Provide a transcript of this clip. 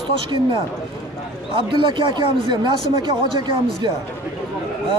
Toshkentdan Abdulla aka akamizga, Nasim aka hoji akamizga.